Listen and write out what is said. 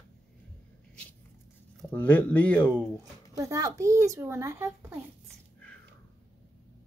Litleo. Without bees, we will not have plants.